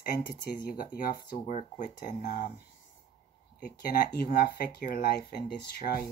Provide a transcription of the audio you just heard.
Entities you have to work with, and it cannot even affect your life and destroy you.